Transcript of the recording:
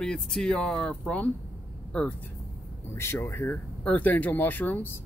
It's TR from Earth. Let me show it here. Earth Angel Mushrooms.